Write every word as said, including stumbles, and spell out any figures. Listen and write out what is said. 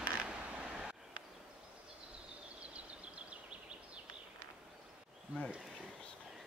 Mörkljust.